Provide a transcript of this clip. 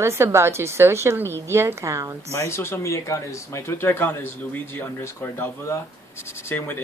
Us about your social media accounts. My social media account is, my Twitter account is Luigi_Davola. Same with